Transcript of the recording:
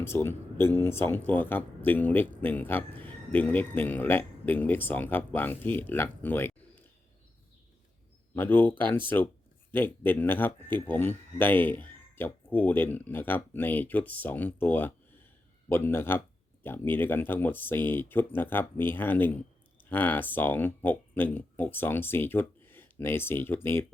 0 ดึง 2 ตัวครับ ดึงเลข1ครับ ดึงเลข1และดึงเลข2ครับ วางที่หลักหน่วย มาดูการสรุปเลขเด่นนะครับ ที่ผมได้จับคู่เด่นนะครับ ในชุด 2 ตัว บนนะครับ จะมีด้วยกันทั้งหมด 4 ชุดนะครับ มี 5 1 5 2 6 1 6 2 4 ชุด ใน 4 ชุดนี้